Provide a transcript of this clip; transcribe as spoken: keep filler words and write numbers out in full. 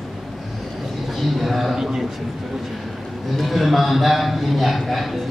Ikindi dutore manda y'imyaka.